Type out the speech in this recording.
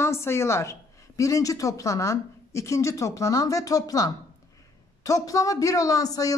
Sayılar. Birinci toplanan, ikinci toplanan ve toplam. Toplamı 1 olan sayılar.